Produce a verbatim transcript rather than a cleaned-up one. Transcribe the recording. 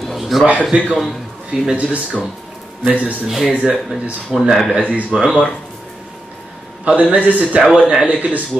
نرحب بكم في مجلسكم، مجلس المهيزع، مجلس أخونا عبد العزيز أبو عمر. هذا المجلس اللي تعودنا عليه كل أسبوع.